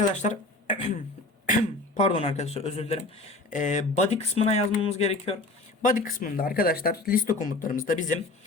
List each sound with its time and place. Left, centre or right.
0.1 s speech: left
1.5 s speech: left